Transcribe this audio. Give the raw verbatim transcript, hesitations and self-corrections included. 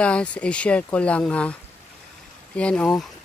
Guys, i-share ko lang ha. Yan oh.